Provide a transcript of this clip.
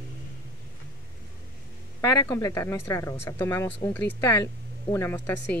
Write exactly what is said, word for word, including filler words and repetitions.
Para completar nuestra rosa, tomamos un cristal, una mostacilla.